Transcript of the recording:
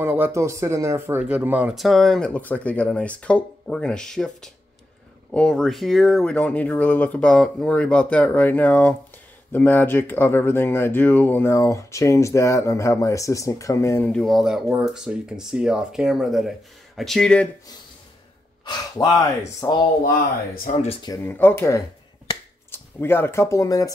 Want to let those sit in there for a good amount of time. It looks like they got a nice coat. We're going to shift over here. We don't need to really worry about that right now. The magic of everything I do will now change that, and I'm have my assistant come in and do all that work so you can see off camera that I cheated. Lies, all lies. I'm just kidding. Okay, we got a couple of minutes.